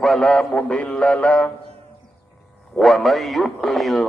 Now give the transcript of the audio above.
Fala mudilla lahu wa may yudlil.